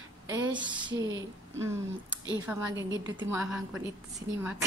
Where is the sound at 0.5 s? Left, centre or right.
Centre.